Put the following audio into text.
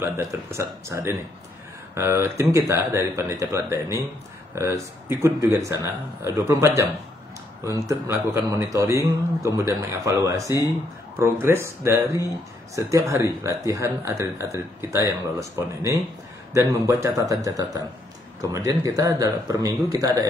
Pelatda terpusat saat ini. Tim kita dari panitia Pelatda ini ikut juga di sana 24 jam untuk melakukan monitoring, kemudian mengevaluasi progres dari setiap hari latihan atlet-atlet kita yang lolos PON ini dan membuat catatan-catatan. Kemudian kita per minggu kita ada